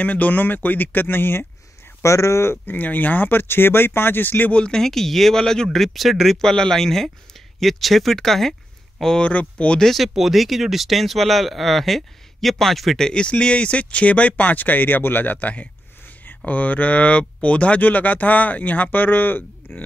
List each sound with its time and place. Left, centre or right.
0.0 s speech: left
2.0 s speech: left
2.5 s speech: left
4.6 s speech: centre
4.8 s speech: centre
5.7 s speech: centre
6.4 s speech: centre
9.2 s speech: left
9.9 s speech: centre; by 19.4 s left